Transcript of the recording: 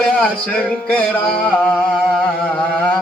Shankara.